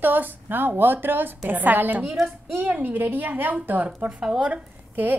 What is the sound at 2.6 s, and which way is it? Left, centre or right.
A woman's voice, right.